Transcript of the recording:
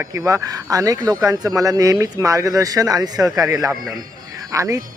किंवा अनेक लोकांचं मला नेहमीच मार्गदर्शन आणि सहकार्य लाभलं आणि.